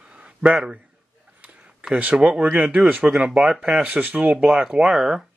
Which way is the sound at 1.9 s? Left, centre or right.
Right.